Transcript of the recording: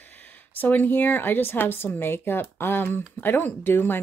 So in here, I just have some makeup. I don't do my